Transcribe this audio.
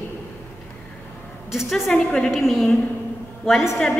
Justice and equality mean while establishing